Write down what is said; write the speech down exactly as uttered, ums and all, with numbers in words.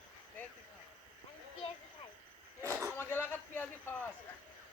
আমি পেঁয়াজি খাই। আমাদের এলাকার পেঁয়াজি খাওয়া আছে।